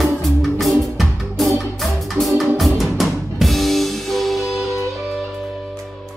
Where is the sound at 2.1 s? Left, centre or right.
Centre.